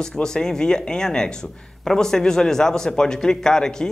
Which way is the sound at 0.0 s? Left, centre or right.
Centre.